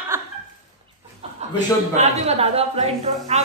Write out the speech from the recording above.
विशुद्ध। आप ही बता दो अपना इंट्रो। आप।